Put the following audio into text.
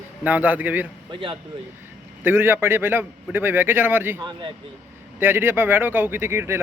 نام دس دئیے ویر۔ بائی جادو ہے جی۔ تے ویر جی، آپاں جیہڑی پہلاں ویڈیو بائی وہہ کے جانور جی؟ ہاں، لے کے جی۔ تے آ جیہڑی آپاں ویڑ وکاؤ کیتی، کی ڈیٹیل؟